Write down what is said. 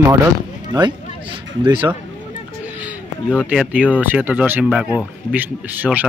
Huddle है हुँदैछ। यो त्यहाँ यो सेतो जर्सीमा भएको विष्णु सोर्सा।